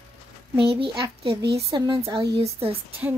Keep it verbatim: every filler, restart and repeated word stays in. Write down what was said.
Maybe after these summons, I'll use those ten.